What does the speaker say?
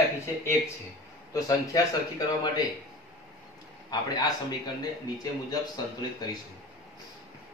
આપી છે? 1 છે. તો સંખ્યા સરખી કરવા માટે આપણે આ સમીકરણને નીચે મુજબ સંતુલિત કરીશું.